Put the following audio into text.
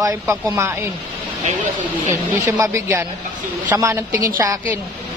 Ayaw pang kumain. So, hindi siya mabigyan. Sama ng tingin sa akin.